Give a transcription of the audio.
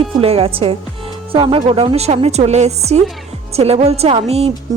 ফুলে গেছে। তো আমরা গোডাউনের সামনে চলে এসেছি। ছেলে বলছে আমি